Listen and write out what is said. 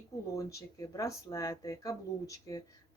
Кулончики, браслети, каблучки.